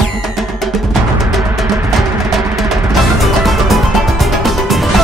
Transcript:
(no speech)